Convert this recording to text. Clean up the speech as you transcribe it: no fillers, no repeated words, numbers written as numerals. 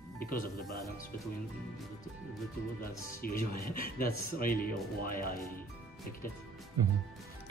Because of the balance between the two, that's really why I picked it.